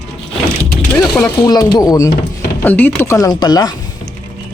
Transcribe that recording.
Kaya pala kulang doon. Andito ka lang pala.